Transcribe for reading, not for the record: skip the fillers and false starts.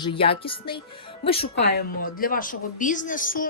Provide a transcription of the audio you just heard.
Якісний. Ми шукаємо для вашого бізнесу.